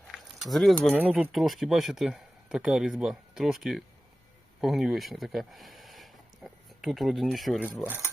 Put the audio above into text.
З різьбами, ну, тут трошки, бачите, така різьба, трошки погнівечна така. Тут вроде нічого різьба.